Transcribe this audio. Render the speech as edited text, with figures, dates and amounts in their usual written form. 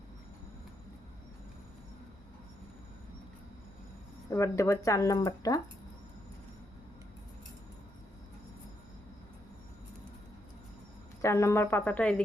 এবার দেবো 4 নম্বরটা। 4 নম্বর পাতাটা এদিকে।